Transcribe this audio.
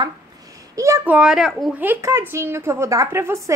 E agora, o recadinho que eu vou dar pra vocês.